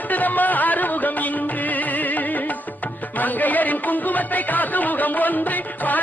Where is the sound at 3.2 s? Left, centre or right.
Left.